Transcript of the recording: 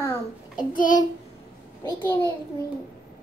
And then we can.